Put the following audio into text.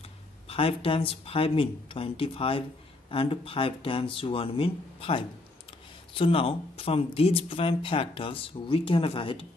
5 times 5 mean 25 and 5 times 1 mean 5. So now from these prime factors we can write.